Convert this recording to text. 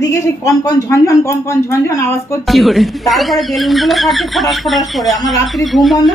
দিকে সেই কনকন ঝনঝন কনকন ঝনঝন আওয়াজ করছে, তারপরে বেলুনগুলো ফাটছে ফটাস ফটাস করে। আমার রাত্রি ঘুম বন্ধ।